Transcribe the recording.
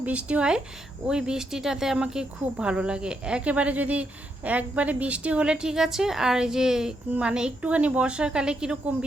বৃষ্টি হয়, ওই বৃষ্টিটাতে আমাকে খুব ভালো লাগে। একেবারে যদি একবারে বৃষ্টি হলে ঠিক আছে, আর এই যে মানে একটুখানি বর্ষাকালে কীরকম।